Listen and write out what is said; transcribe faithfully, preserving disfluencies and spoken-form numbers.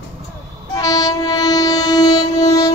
(no speech)